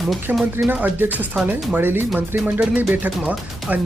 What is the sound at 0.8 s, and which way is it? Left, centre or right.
Speech, right.